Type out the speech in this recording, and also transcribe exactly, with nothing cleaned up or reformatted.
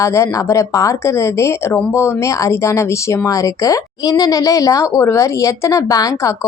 நபரை பார்க்கறதே ரொம்பவுமே அரிதான விஷயமா இருக்குது. இந்த நிலையில் ஒருவர் எத்தனை பேங்க் அக்கௌண்ட்.